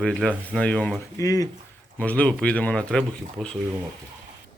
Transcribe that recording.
Для знайомих. І, можливо, поїдемо на Требухів по свою макуху.